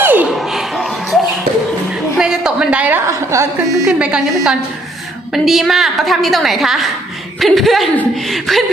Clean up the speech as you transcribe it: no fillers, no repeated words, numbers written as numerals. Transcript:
แม่จะตกบันไดแล้วเออขึ้นไปก่อนขึ้นไปก่อน มันดีมากเขาทำที่ตรงไหนคะ เพื่อนเพื่อนเพื่อน